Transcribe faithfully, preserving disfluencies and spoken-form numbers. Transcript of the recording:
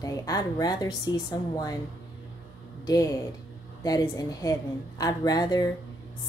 I'd rather see someone dead that is in heaven. I'd rather